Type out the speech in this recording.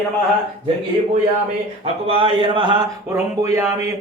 నమః జంఘీ పూయామి. అకువాయ నమః ఉరం పూయామి.